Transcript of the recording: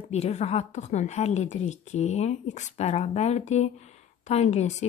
1-i rahatlıqla həll edirik ki, x bərabərdir tangens.